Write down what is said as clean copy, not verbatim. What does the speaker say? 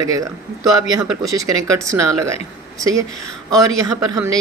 लगेगा। तो आप यहाँ पर कोशिश करें कट्स ना लगाएं, सही है। और यहाँ पर हमने।